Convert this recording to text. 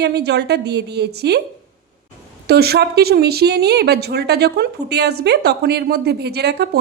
আমি জলটা দিয়ে দিয়েছি। তো সব কিছু মিশিয়ে নিয়ে এবার ঝোলটা যখন ফুটে আসবে তখন এর মধ্যে ভেজে রাখা।